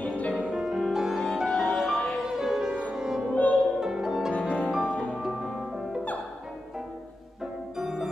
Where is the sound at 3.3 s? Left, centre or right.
Left.